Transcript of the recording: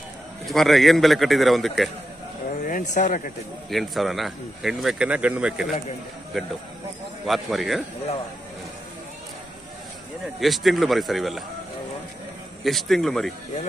ಯಜಮಾನ್ರೆ, ಏನ್ ಬೆಲೆ ಕಟ್ಟಿದ್ದೀರಾ ಒಂದಕ್ಕೆ? 8,000 ಕಟ್ಟಿದ್ವಿ. 8,000ನಾ? ಹೆಣ್ಣು ಮೇಕೆನಾ ಗಂಡು ಮೇಕೆನಾ? ಗಂಡು. ವಾತ್ ಮರಿ. ಎಷ್ಟು ತಿಂಗಳು ಮರಿ ಸರ್ ಇವೆಲ್ಲ? ಎಷ್ಟು ತಿಂಗಳು ಮರಿ?